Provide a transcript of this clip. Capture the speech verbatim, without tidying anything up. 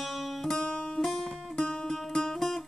(no speech)